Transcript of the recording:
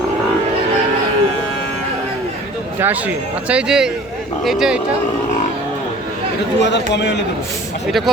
এটা 80। আচ্ছা, এই যে এটা এটা এটা 2000 কমে হলে দেবো। এটা।